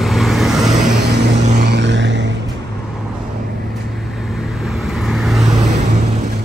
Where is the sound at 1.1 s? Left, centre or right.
Right.